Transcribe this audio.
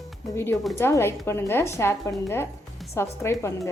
இந்த வீடியோ பிடிச்சா லைக் பண்ணுங்கள், ஷேர் பண்ணுங்கள், சப்ஸ்கிரைப் பண்ணுங்கள்.